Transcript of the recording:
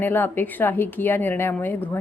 अपेक्षा आहे की या निर्णयामुळे गृह.